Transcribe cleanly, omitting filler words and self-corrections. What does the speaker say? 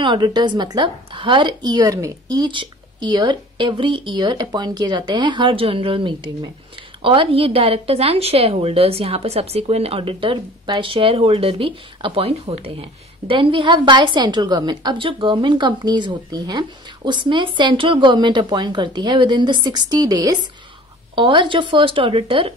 Auditors मतलब हर year में, each year, every year appoint किए जाते हैं हर जनरल मीटिंग में। और ये directors and share holders, यहाँ पर subsequent auditor by share holder भी अपॉइंट होते हैं। Then we have by central government. अब जो गवर्नमेंट कंपनीज होती हैं उसमें central government appoint करती है with in the 60 days, और जो फर्स्ट ऑडिटर